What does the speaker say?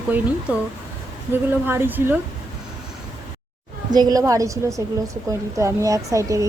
শুকোয়নি, তো যেগুলো ভারী ছিল সেগুলো শুকোয়নি। তো আমি এক সাইডে।